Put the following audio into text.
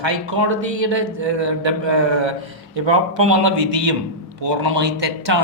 ഹൈക്കോടതിയുടെ ഇപ്പം വന്ന വിധിയും പൂർണ്ണമായി തെറ്റാണ്.